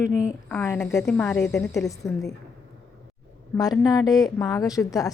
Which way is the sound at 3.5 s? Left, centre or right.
Centre.